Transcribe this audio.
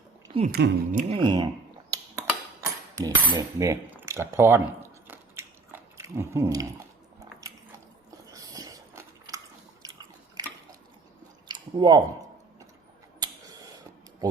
อื้อหือ นี่ นี่ นี่ กระท้อน อื้อหือ ว้าว โ